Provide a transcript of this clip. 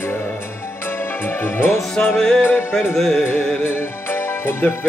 Y tu no saber perder con.